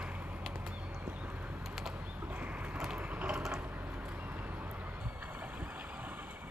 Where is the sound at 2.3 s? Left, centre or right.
Centre.